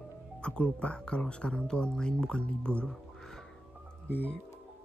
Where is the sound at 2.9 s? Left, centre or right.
Centre.